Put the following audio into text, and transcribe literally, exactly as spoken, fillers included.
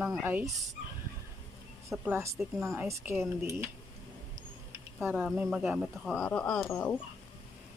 Ng ice sa plastic ng ice candy para may magamit ako araw-araw.